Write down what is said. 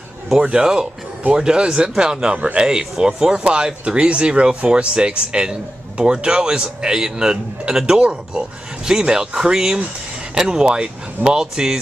Bordeaux. Bordeaux's impound number, A4453046, and Bordeaux is an adorable female cream and white Maltese.